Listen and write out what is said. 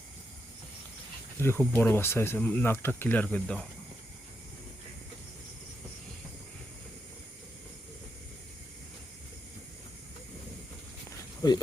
এটা খুব বড় বাচ্চা হয়েছে, নাকটা ক্লিয়ার করে দাও। ওই।